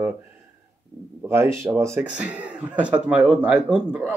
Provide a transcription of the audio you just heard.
Reich, aber sexy. Das hat mal irgendein.